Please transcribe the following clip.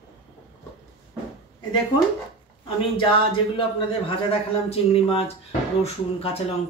দেখুন, আমি যেগুলো আপনাদের ভাজা দেখালাম, চিংড়ি মাছ, রসুন, কাঁচা লঙ্কা।